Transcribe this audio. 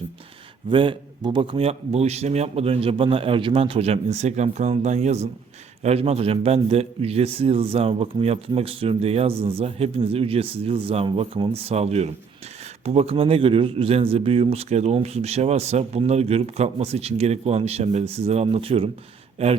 Ve bu işlemi yapmadan önce bana Ercüment Hocam Instagram kanalından yazın. Ercüment Hocam, ben de ücretsiz yıldızname bakımı yaptırmak istiyorum diye yazdığınızda hepinize ücretsiz yıldızname bakımını sağlıyorum. Bu bakımda ne görüyoruz? Üzerinizde büyü, muska ya da olumsuz bir şey varsa bunları görüp kalkması için gerekli olan işlemleri sizlere anlatıyorum.